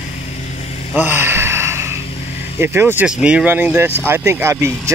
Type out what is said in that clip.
If it was just me running this, I think I'd be